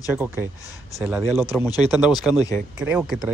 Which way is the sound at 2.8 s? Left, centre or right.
Centre.